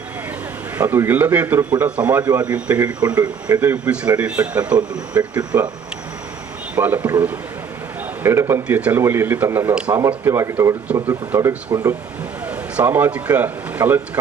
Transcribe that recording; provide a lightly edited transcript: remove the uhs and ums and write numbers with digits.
ಅದು ಇಲ್ಲದೇ ಇದ್ದರೂ ಕೂಡ ಸಮಾಜವಾದಿ ಅಂತ ಹೇಳಿಕೊಂಡು ಎದೆಯುಬ್ಬಿಸಿ ನಡೆಯತಕ್ಕಂಥ ಒಂದು ವ್ಯಕ್ತಿತ್ವ ಬಾಲಪ್ಪರವರು. ಎಡಪಂಥೀಯ ಚಳುವಳಿಯಲ್ಲಿ ತನ್ನನ್ನು ಸಾಮರ್ಥ್ಯವಾಗಿ ತೊಡಗಿಸಿಕೊಂಡು ಸಾಮಾಜಿಕ.